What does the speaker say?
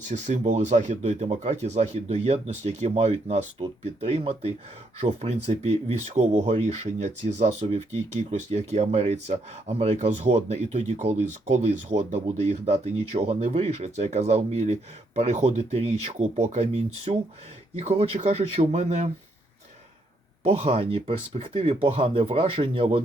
Ці символи західної демократії, західної єдності, які мають нас тут підтримати, що в принципі військового рішення ці засоби в тій кількості, які Америка згодна, і тоді, коли згодна буде їх дати, нічого не вирішиться. Я казав Мілі переходити річку по камінцю. І, коротше кажучи, у мене погані перспективи, погане враження. Вони.